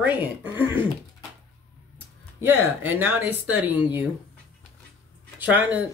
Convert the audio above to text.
Ran. Yeah, and now they're studying you. Trying to